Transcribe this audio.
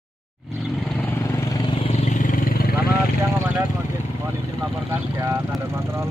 Selamat siang Komandan, mohon izin melaporkan ya tanda patrol.